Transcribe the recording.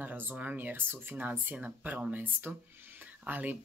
Razumem jer su finansije na prvom mestu, ali